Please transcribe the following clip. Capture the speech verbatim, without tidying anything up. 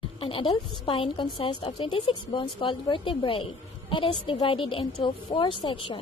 An adult spine consists of twenty-six bones called vertebrae. It is divided into four sections.